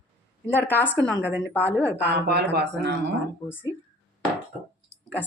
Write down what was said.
ఇందాక కాసుకున్నాం కదండి పాలు, అవి పాలు పోస్తున్నాము. పాలు పోసి.